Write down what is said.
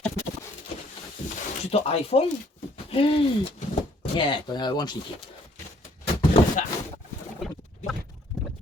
Czy to iPhone? Nie, to łączniki.